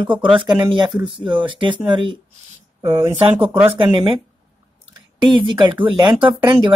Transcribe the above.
को क्रॉस करने में या फिर उस स्टेशनरी इंसान को क्रॉस करने में T is equal to length of train.